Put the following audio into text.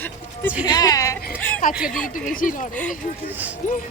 হ্যাঁ, আজকে দিন একটু বেশি নড়ে।